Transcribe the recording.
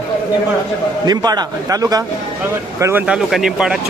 निमपाडा, तालुका Kalwan, तालुका निमपाडा.